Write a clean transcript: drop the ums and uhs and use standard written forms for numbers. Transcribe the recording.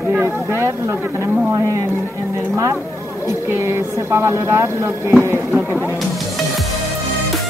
De ver lo que tenemos en el mar y que sepa valorar lo que tenemos.